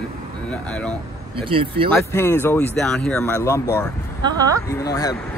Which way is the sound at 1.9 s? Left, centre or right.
Centre.